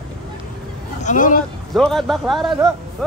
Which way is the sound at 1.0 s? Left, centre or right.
Left.